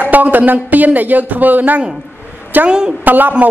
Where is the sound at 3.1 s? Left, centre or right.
Right.